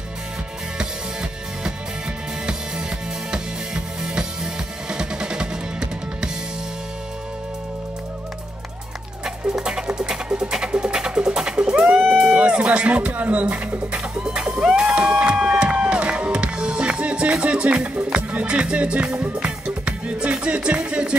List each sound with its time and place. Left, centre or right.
3.3 s music: centre
9.2 s music: centre; by 14.0 s right
14.2 s music: centre